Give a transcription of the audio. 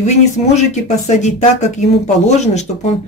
Вы не сможете посадить так, как ему положено, чтобы он